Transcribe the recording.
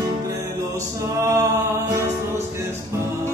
Entre los astros que